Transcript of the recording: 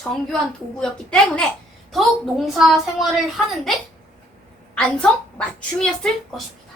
정교한 도구였기 때문에 더욱 농사 생활을 하는데 안성맞춤이었을 것입니다.